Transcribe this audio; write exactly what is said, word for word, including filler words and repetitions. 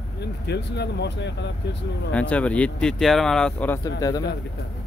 Endi kelishiladi, mashinaga qarab kelishilaveradi. Qancha, bir yetti yetti yarim orasida bitadimi? Bitadi, bitadi.